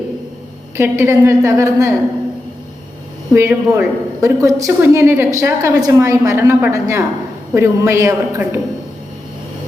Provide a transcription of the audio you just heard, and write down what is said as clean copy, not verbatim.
കെട്ടിടങ്ങൾ തകർന്ന് വീഴുമ്പോൾ ഒരു കൊച്ചു കുഞ്ഞിന് രക്ഷാകവചമായി മരണമടഞ്ഞ ഒരു ഉമ്മയെ അവർ കണ്ടു.